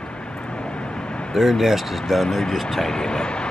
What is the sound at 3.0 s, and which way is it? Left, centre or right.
Speech, left.